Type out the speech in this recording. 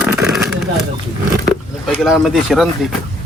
Kaya kailangan din si Randy.